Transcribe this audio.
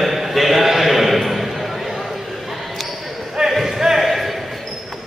Dana Hegeman.